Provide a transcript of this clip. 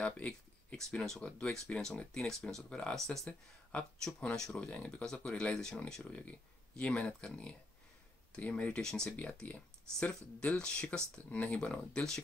आप एक एक्सपीरियंस होगा, दो एक्सपीरियंस होंगे, तीन एक्सपीरियंस होंगे, फिर आस्ते आस्ते आप चुप होना शुरू हो जाएंगे, because आपको रियलाइजेशन होनी शुरू हो जाएगी। ये मेहनत करनी है, तो ये मेडिटेशन से भी आती है। सिर्फ दिल शिकस्त नहीं बनो, दिल।